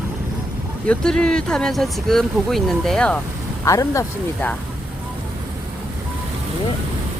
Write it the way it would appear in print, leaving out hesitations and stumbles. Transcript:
요트를 타면서 지금 보고 있는데요. 아름답습니다. 네.